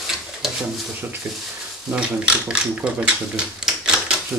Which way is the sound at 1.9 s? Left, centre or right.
Centre.